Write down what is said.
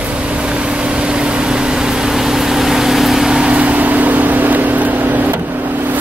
(no speech)